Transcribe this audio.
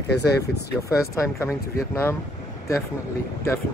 Like I say, if it's your first time coming to Vietnam, definitely, definitely.